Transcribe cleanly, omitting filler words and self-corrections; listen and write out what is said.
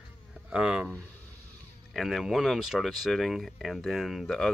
And then one of them started sitting, and then the other.